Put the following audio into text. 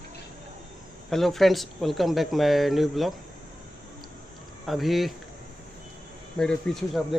Hello friends, welcome back my new blog. अभी मेरे पीछे जो आप देख।